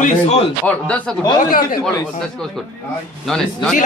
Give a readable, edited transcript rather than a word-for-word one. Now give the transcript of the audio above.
Please, all. All, that's a good. All, okay, okay. All, that's good. No need, no need.